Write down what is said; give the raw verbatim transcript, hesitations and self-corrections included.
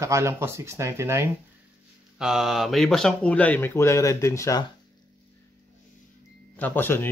Kakalam ko six ninety-nine. Uh, may iba siyang kulay. May kulay red din siya. Tapos yun,